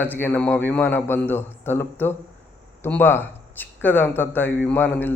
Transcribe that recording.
ನಮ್ಮ ವಿಮಾನ ಬಂದು ತಲುಪ್ತು. ತುಂಬ ಚಿಕ್ಕದಾದಂಥ ಈ ವಿಮಾನ.